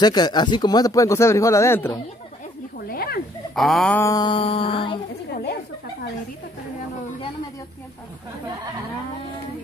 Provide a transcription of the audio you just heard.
O sea que así como esta pueden cocer frijol adentro. Sí, es frijolera. Ah. Es frijolera. Su tapaderita, pero ya no me dio tiempo. Ah.